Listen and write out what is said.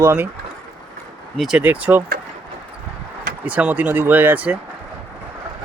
আমি। নিচে দেখছো ইছামতি নদী বয়ে গেছে।